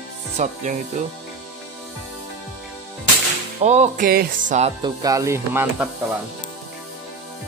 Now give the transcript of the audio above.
Shot yang itu. Oke, satu kali mantap kawan.